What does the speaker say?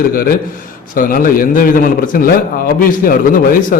இருக்காரு. ஸோ அதனால் எந்த விதமான பிரச்சனையும் இல்லை. ஆப்வியஸ்லி அவருக்கு வந்து வயசு.